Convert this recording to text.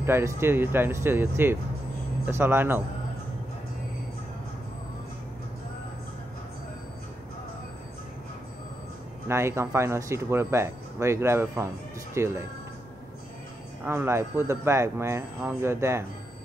Try to steal, you trying to steal, you thief. That's all I know. Now he can't find no seat to put it back. Where you grab it from to steal it. I'm like, put the bag, man. I don't give a damn.